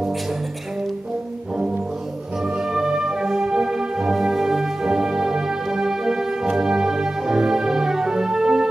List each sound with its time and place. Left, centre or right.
2.4 s music: centre